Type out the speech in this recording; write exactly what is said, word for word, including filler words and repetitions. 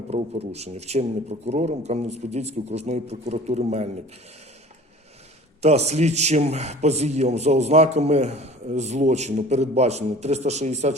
Правопорушення, вчинене прокурором Кам'янець-Подільської окружної прокуратури Мельник та слідчим Позієм за ознаками злочину, передбачено триста шістдесят.